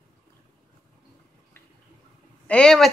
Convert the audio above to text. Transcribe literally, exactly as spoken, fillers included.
Eh,